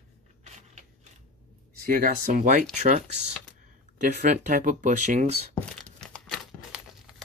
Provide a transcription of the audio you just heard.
See, I got some white trucks, different type of bushings.